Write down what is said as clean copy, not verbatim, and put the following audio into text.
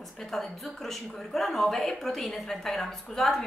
Aspettate, zucchero 5,9 e proteine 30 grammi. Scusatemi.